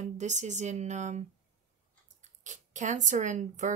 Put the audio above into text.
This is in Cancer and